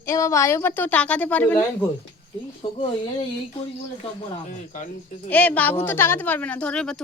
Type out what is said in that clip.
এ বাবা, এবার তো টাকাতে পারবে না। লাইন কই? এই সগো, এই করিস বলে সব বড়। এ বাবু তো টাকাতে পারবে না, ধরো এবার।